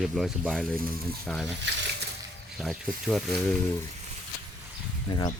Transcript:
รียบร้อยสบายเลยมันเป็นทรายไหม ทรายชวดๆเลย นะครับ